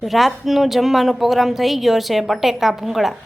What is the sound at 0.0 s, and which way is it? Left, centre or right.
A woman's voice, centre.